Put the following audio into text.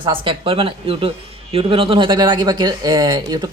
Subscribe করবেন। ইউটিউবে নতুন হয়ে থাকলে রাগিবাকে ইউটিউব।